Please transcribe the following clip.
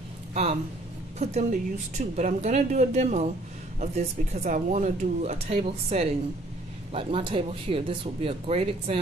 Put them to use too. But I'm going to do a demo of this because I want to do a table setting like my table here. This will be a great example.